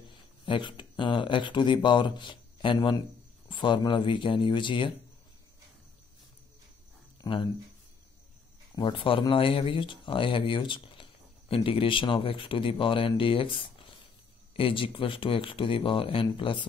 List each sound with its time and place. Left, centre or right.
0.5 s speech: centre
7.2 s speech: centre
8.7 s speech: centre